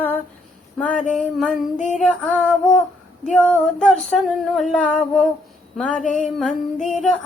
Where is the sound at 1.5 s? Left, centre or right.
Left.